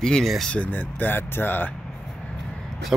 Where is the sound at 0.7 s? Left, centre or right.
Left.